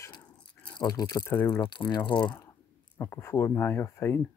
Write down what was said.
Az volt a terüllap, ami a halnak a formája fején.